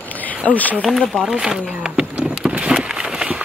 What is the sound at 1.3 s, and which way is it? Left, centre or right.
Speech, centre.